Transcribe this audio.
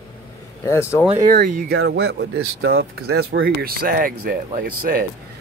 That's the only area you got to wet with this stuff, because that's where your sag's at, like I said.